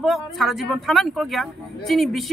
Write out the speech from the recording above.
Abo sara jibon thanani kok ya, chini bisi.